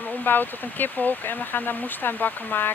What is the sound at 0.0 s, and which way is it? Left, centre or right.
Speech, left.